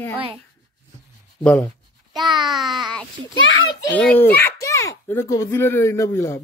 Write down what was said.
ဘၣ်လီၤ. နကိးပသူလၢနပူၤလီၤ.